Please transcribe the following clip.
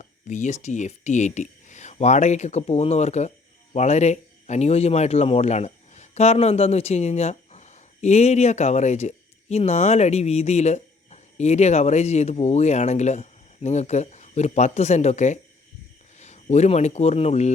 VST FT80. വാടകയ്ക്കൊക്കെ പോകുന്നവർക്ക് വളരെ അനുയോജ്യമായിട്ടുള്ള മോഡലാണ്. കാരണം എന്താണെന്ന് വെച്ച് കഴിഞ്ഞാൽ ഏരിയ കവറേജ്, ഈ 4 അടി വീതിയിൽ ഏരിയ കവറേജ് ചെയ്ത് പോവുകയാണെങ്കിൽ നിങ്ങൾക്ക് ഒരു 10 സെൻറ്റൊക്കെ ഒരു മണിക്കൂറിനുള്ളിൽ.